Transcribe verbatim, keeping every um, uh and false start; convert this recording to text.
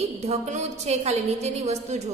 ઢકનું જ છે, ખાલી નીચેની વસ્તુ.